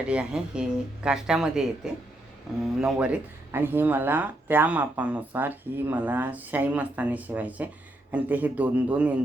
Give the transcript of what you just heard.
साडी आहे, ही काष्टामध्ये येते नऊवारीत आणि ही मला त्या मापानुसार ही मला शाही मस्तानी शिवायचे आणि ते हे 2-2 इंच.